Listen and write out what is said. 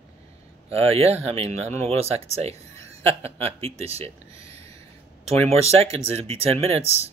Yeah, I mean, I don't know what else I could say. I beat this shit. 20 more seconds, it'll be 10 minutes.